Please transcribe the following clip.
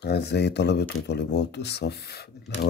أعزائي طلبة وطالبات الصف الأول.